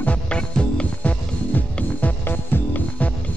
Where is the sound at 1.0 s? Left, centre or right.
Left.